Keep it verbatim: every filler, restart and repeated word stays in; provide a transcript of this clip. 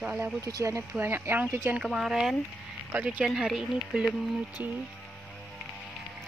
Soalnya aku cuciannya banyak. Yang cucian kemarin, kalau cucian hari ini belum nyuci.